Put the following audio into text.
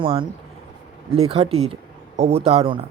লেখাটির অবতারণা।